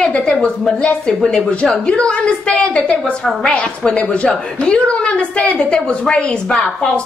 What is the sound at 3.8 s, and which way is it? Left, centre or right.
A woman's voice, centre.